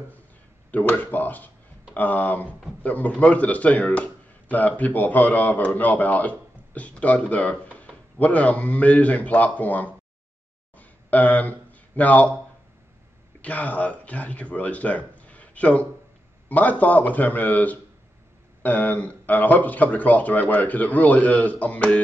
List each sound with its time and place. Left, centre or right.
0.8 s speech: left
10.8 s a sound: left
13.4 s speech: left